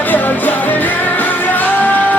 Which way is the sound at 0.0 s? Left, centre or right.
Left.